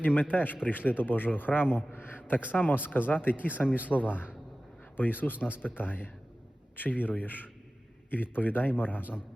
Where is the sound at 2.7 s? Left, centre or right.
Left.